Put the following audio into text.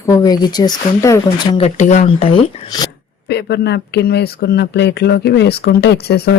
వేగిచ్చేసుకుంటే అవి కొంచెం గట్టిగా ఉంటాయి. పేపర్ నాప్కిన్ వేసుకున్న ప్లేట్లోకి వేసుకుంటే ఎక్సెస్.